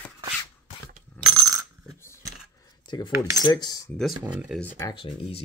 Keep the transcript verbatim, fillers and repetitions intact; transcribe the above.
Oops. Ticket forty-six. This one is actually an easy.